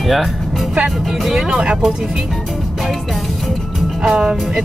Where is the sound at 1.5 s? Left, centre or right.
Right.